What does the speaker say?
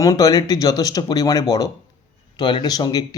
Common টয়লেটটি যথেষ্ট পরিমাণে বড়। টয়লেটের সঙ্গে একটি।